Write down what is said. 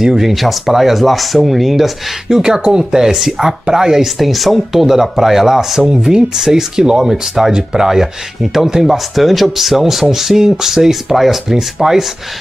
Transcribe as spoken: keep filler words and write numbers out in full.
Gente, as praias lá são lindas. E o que acontece? A praia, a extensão toda da praia lá são vinte e seis quilômetros, tá, de praia. Então tem bastante opção, são cinco, seis praias principais.